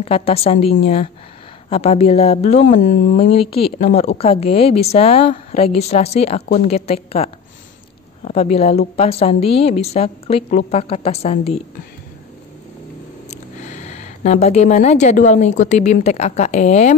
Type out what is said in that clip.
Kata sandinya. Apabila belum memiliki nomor UKG, bisa registrasi akun GTK. Apabila lupa sandi, bisa klik lupa kata sandi. Nah, bagaimana jadwal mengikuti BIMTEK AKM?